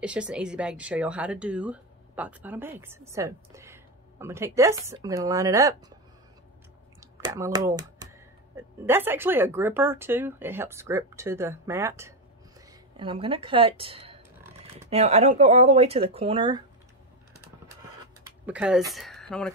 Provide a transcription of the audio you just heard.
It's just an easy bag to show y'all how to do box bottom bags. So I'm gonna take this, I'm gonna line it up. Got my little, that's actually a gripper too. It helps grip to the mat. And I'm gonna cut. Now I don't go all the way to the corner because I don't want to